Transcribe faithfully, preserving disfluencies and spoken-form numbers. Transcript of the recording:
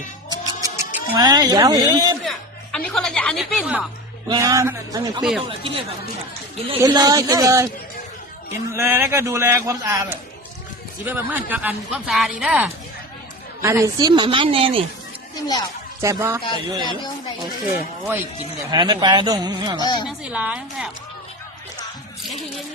ไม่อย่า เดี๋ยว กิน อันนี้คนละอย่างอันนี้ปิ้งบอก งามอันนี้เปรี้ยว กินเลย กินเลย กินเลย กินเลยแล้วก็ดูแลความสะอาดอะ สิไปประเมินกับอันความสะอาดอีกเด้อ อันนี้ซิมมามันแน่นี่ จิ้มแล้ว แซ่บบ่ ได้เยอะ ได้อยู่ โอเค โอ้ยกินเลย อาหารในปลาด้ง กินหนังสือร้านแบบได้กิน.